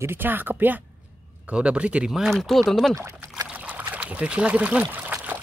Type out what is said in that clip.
Jadi cakep ya. Kalau udah bersih jadi mantul teman-teman. Kita cuci lagi teman-teman.